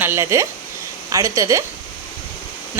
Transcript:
நல்லது. அடுத்தது.